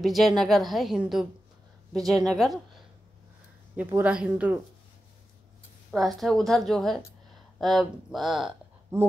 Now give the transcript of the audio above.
विजयनगर है, हिंदू विजयनगर, ये पूरा हिंदू राष्ट्र है। उधर जो है।